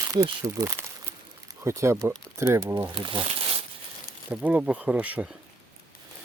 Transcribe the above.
Щоб хоча б три було гриба. Та було б хорошо.